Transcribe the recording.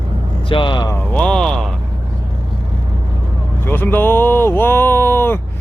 자, 와, 좋습니다. 와.